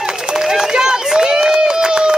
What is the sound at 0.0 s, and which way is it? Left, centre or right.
Run, right.